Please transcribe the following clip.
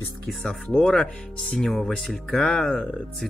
Лепестки сафлора, синего василька,